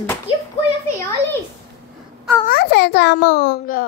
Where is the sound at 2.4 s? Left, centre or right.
Left.